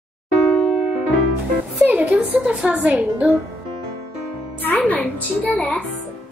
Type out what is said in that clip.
Filho, o que você tá fazendo? Ai, mãe, não te interessa.